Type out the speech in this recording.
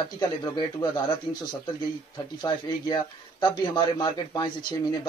Article abrogate हुआ, धारा 370 गई, 35A गया, तब भी हमारे मार्केट 5 से 6 महीने।